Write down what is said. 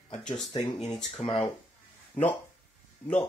I just think you need to come out, not